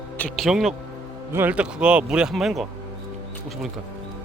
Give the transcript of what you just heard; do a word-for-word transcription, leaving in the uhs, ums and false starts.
제 기억력 누나 일단 그거 물에 한 번 헹궈. 혹시 모르니까.